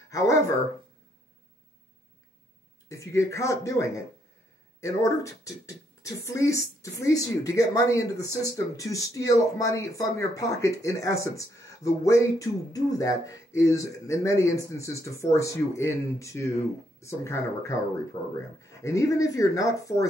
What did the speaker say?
However, if you get caught doing it, in order to fleece you, to get money into the system, to steal money from your pocket, in essence, the way to do that is, in many instances, to force you into some kind of recovery program. And even if you're not forced